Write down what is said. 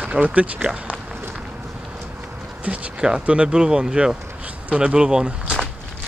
Ale teďka to nebyl on, že jo? To nebyl on.